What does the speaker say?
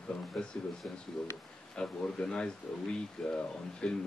Film Festival, since we have organized a week on film.